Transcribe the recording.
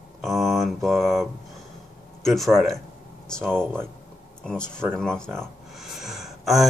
On Good Friday. So, like, almost a friggin' month now. I